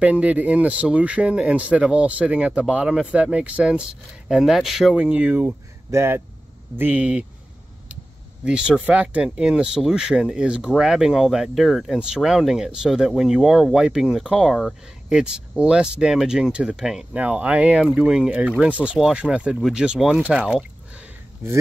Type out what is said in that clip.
Suspended in the solution instead of all sitting at the bottom, if that makes sense. And that's showing you that the surfactant in the solution is grabbing all that dirt and surrounding it so that when you are wiping the car, it's less damaging to the paint. Now, I am doing a rinseless wash method with just one towel.